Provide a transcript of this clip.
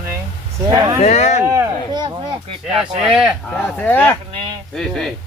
છે. છે. છે. છે. છે. છે.